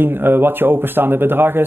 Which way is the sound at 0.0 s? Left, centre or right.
Right.